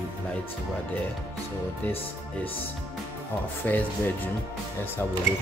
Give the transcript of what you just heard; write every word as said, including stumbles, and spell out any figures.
Lights over there. So this is our first bedroom. Let's have a look.